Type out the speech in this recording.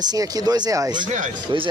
Assim aqui, R$ 2. R$ 2.